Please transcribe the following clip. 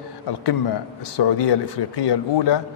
القمة السعودية الإفريقية الأولى.